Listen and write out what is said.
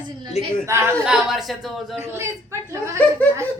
लेकरू. 10 वर्षात जवळजवळ. लयच पटलं भाऊजींना.